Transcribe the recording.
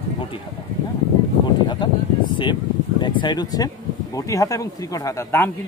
বটি হাতা, হ্যাঁ বটি হাতা same, back side হচ্ছে বটি হাতা এবং ত্রিকট হাতা। দাম কিন্তু।